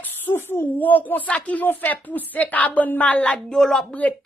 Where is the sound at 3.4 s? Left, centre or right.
Centre.